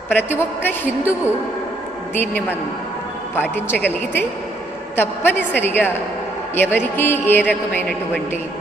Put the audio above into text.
ప్రతి ఒక్క హిందువు దీన్ని మనం పాటించగలిగితే తప్పనిసరిగా ఎవరికీ ఏ రకమైనటువంటి